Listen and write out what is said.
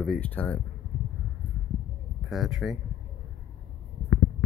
Of each type. Pear tree.